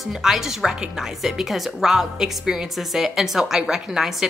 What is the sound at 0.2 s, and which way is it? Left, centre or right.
A woman's voice, centre.